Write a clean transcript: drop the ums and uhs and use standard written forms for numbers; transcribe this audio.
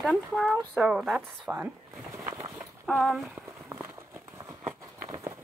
Done tomorrow, so that's fun.